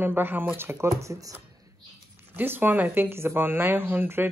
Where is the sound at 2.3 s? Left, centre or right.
Right.